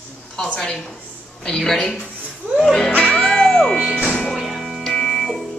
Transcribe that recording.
Paul's ready. Are you ready? Oh yeah.